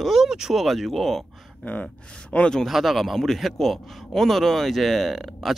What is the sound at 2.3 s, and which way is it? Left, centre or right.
Speech, left.